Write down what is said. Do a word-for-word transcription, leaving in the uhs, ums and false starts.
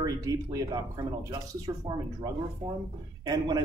Deeply about criminal justice reform and drug reform. And when I